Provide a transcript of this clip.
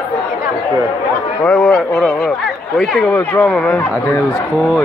Okay. All right, hold up, hold up. What do you think about the drama, man? I think it was cool.